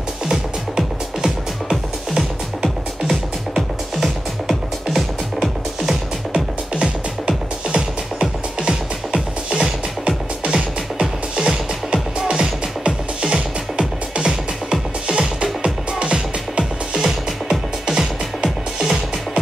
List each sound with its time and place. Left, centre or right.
0.3 s music: centre
6.3 s music: right
17.0 s music: centre